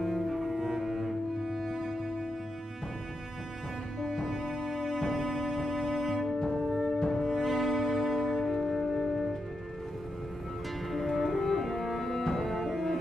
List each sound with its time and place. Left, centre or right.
0.0 s cello: centre
1.5 s music: centre
4.0 s cello: centre
4.3 s music: centre
6.4 s music: centre
10.9 s music: centre